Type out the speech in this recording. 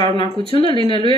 Շարունակությունը լինելու է։